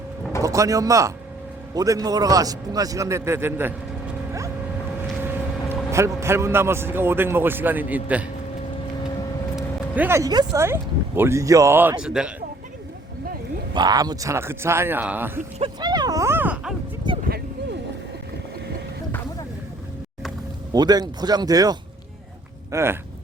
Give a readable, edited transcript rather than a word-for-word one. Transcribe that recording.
덕환이 엄마 오뎅 먹으러 가. 10분간 시간 냈대 된대. 8분 남았으니까 오뎅 먹을 시간이 있대. 내가 이겼어? 뭘 이겨? 내가 아무 차나 그 차 아니야. 차야. 아유, 찍지 말고. 오뎅 포장돼요? 예.